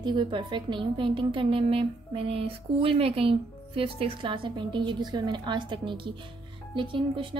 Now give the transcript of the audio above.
कोई परफेक्ट नहीं हूँ पेंटिंग करने में। मैंने स्कूल में कहीं 5th 6th class में पेंटिंग की, उसके बाद मैंने आज तक नहीं की, लेकिन कुछ ना।